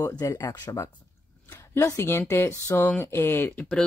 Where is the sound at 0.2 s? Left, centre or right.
Left.